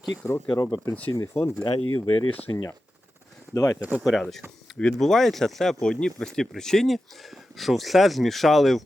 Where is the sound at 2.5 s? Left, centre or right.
Left.